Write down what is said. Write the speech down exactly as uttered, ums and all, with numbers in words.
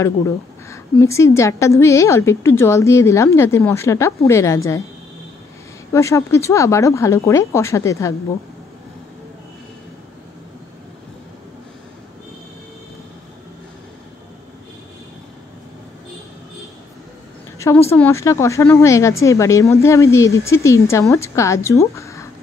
গুঁড়ো। মিক্সির জারটা ধুয়ে অল্প একটু জল দিয়ে দিলাম যাতে মশলাটা পুড়ে না যায়। এবার সব কিছু আবারও ভালো করে কষাতে থাকবো। সমস্ত মশলা কষানো হয়ে গেছে। এবার এর মধ্যে আমি দিয়ে দিচ্ছি তিন চামচ কাজু।